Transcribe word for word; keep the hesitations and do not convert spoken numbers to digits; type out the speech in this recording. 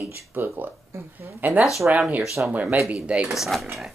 Booklet. Mm-hmm. And that's around here somewhere, maybe in Davis, I don't know.